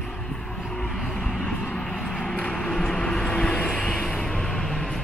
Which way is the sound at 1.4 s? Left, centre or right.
Left.